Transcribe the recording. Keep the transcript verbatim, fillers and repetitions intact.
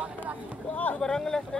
Barang les.